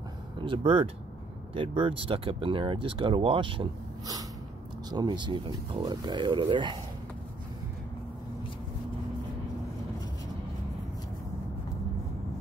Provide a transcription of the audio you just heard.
There's a bird, dead bird stuck up in there. I just got to wash, and so let me see if I can pull that guy out of there.